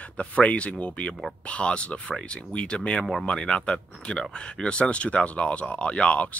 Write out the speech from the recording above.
The phrasing will be a more positive phrasing. We demand more money. Not that, you know, you're going to send us $2,000, yeah, I'll